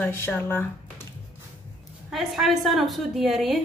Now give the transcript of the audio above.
Insha Allah. Hay asxaabi, saana usoo diyaariyey.